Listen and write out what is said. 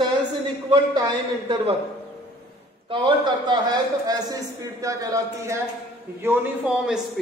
In equal time interval cover करता है, तो ऐसी स्पीड क्या कहलाती है? Uniform speed.